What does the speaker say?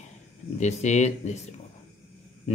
This is this.